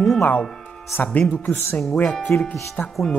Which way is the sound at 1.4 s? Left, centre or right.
Left.